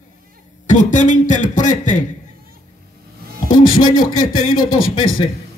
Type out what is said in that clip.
que usted me interprete un sueño que he tenido dos veces.